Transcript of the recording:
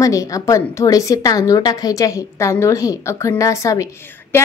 मध्ये आपण थोडेसे तांदूळ टाकायचे आहे. तांदूळ हे अखंड असावे. त्या.